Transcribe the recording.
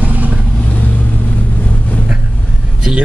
Si.